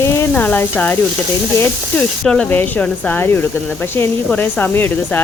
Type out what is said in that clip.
നാളായി സാരി ഉടുത്തിട്ട്. എനിക്ക് ഏറ്റവും ഇഷ്ടമുള്ള വേഷമാണ് സാരി ഉടുക്കുന്നത്. പക്ഷേ എനിക്ക് കുറേ സമയം എടുക്കും.